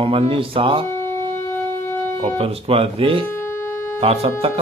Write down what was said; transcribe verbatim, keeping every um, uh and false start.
कोमलनी सा और फिर उसके बाद रे तार सप्तक।